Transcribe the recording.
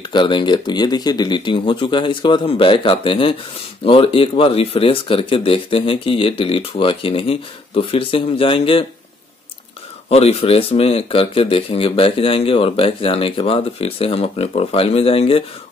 कर देंगे। तो ये देखिए डिलीटिंग हो चुका है। इसके बाद हम बैक आते हैं और एक बार रिफ्रेश करके देखते हैं कि ये डिलीट हुआ कि नहीं। तो फिर से हम जाएंगे और रिफ्रेश में करके देखेंगे, बैक जाएंगे और बैक जाने के बाद फिर से हम अपने प्रोफाइल में जाएंगे।